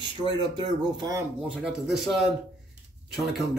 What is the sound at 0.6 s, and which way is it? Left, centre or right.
Speech, centre.